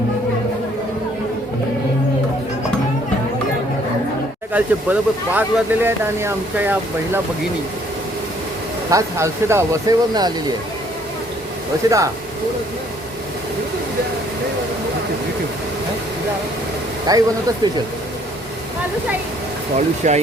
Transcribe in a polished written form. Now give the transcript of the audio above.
कालचे बरोबर 5 वाजलेले आहेत आणि आमच्या या महिला भगिनी खास हर्षदा वसईवरनं आलेली आहे. हर्षदा, काय बनवतं स्पेशल? बालुशाही. बालुशाही.